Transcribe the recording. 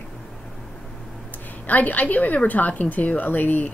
I do remember talking to a lady.